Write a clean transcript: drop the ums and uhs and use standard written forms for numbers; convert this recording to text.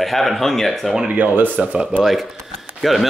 I haven't hung yet because I wanted to get all this stuff up, but like, you gotta admit,